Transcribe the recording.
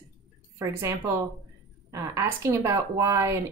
For example, asking about why an